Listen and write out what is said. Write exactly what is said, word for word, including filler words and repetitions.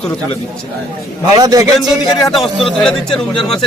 তুলে দিচ্ছে। আমরা দেখেছি। শুভেন্দু অধিকারীর হাতে অস্ত্র তুলে দিচ্ছে রমজান মাসে।